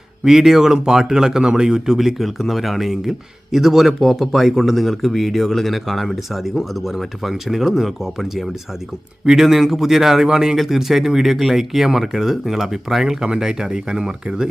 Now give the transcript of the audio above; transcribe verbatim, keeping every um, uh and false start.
വീഡിയോകളും പാട്ടുകളൊക്കെ നമ്മൾ യൂട്യൂബിൽ കേൾക്കുന്നവരാണെങ്കിൽ ഇതുപോലെ പോപ്പപ്പ് ആയിക്കൊണ്ട് നിങ്ങൾക്ക് വീഡിയോകൾ ഇങ്ങനെ കാണാൻ വേണ്ടി സാധിക്കും. അതുപോലെ മറ്റ് ഫംഗ്ഷനുകളും നിങ്ങൾക്ക് ഓപ്പൺ ചെയ്യാൻ വേണ്ടി സാധിക്കും. വീഡിയോ നിങ്ങൾക്ക് പുതിയൊരു അറിവാണെങ്കിൽ തീർച്ചയായിട്ടും വീഡിയോക്ക് ലൈക്ക് ചെയ്യാൻ മറക്കരുത്. നിങ്ങളുടെ അഭിപ്രായങ്ങൾ കമൻറ്റായിട്ട് അറിയിക്കാനും മറക്കരുത്.